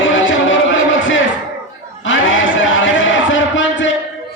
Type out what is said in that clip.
100 रुपये बक्षीस आणि सरपंच.